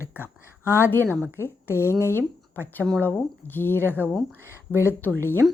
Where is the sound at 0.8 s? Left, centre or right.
Centre.